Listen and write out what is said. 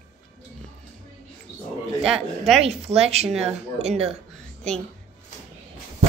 That reflection in the thing.